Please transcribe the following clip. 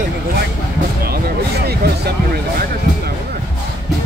Well, you got something around the back or something, wasn't there?